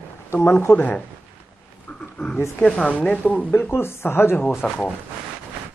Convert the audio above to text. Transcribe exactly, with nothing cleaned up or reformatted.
तो मन खुद है, जिसके सामने तुम बिल्कुल सहज हो सको।